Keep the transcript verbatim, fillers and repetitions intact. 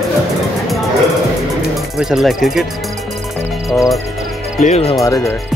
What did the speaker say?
पे चल रहा है क्रिकेट और प्लेयर्स हमारे जो है।